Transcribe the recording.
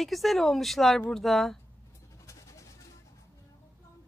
Ne güzel olmuşlar burada.